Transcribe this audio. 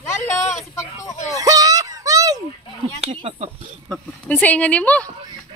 Lalo, sa pagtuo. Unsa ingon nimo?